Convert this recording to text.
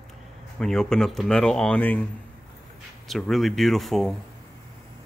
When you open up the metal awning, it's a really beautiful